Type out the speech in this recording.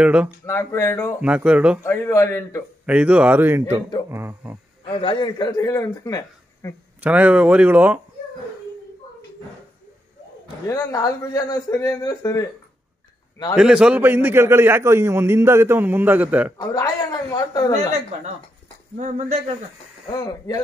2 4 2 42 5 6 8. 5 6 8. ಹಾಂ ಹಾಂ. ರಾಜನ್ ಕರೆಕ್ಟ್ ಹೇಳು ಅಂತಾನೆ. ಚೆನ್ನಾಗಿವೆ ಓರಿಗಳು. ಏನೋ 4 ಜನ ಸರಿ ಅಂದ್ರೆ ಸರಿ. ಎಲ್ಲಿ ಸ್ವಲ್ಪ ಹಿಂದೆ ಕೇಳ್ಕೊಳ್ಳಿ, ಯಾಕೋ ಒಂದು ಹಿಂದಾಗುತ್ತೆ ಒಂದು ಮುಂದಾಗುತ್ತೆ. ಅವ್ರು ರಾಯಣ್ಣ ಮಾಡ್ತಾವ್ರಲ್ಲ. ಮುಂದೆ ಕೇಳ್ಕೊ.